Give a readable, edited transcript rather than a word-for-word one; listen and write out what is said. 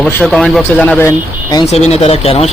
অবশ্যই কমেন্ট বক্সে জানাবেন এনসিপি নেতারা কেন।